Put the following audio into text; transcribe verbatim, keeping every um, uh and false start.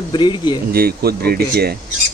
Breed की है? जी, खुद ब्रीड की है।